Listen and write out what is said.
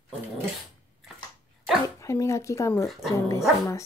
はい、歯磨きガム準備しまし